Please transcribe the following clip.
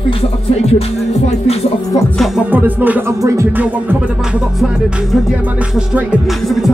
Things that I've taken, five things that I've fucked up. My brothers know that I'm raging. Yo, I'm coming around but not turning. And yeah, man, it's frustrating, 'cause every time.